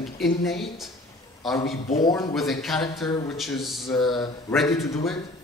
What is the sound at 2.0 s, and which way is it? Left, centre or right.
Speech, centre.